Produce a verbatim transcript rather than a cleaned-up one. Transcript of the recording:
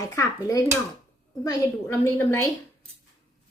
คาบไปเลยพี่น้องไม่ให้ดูลำลีลำไร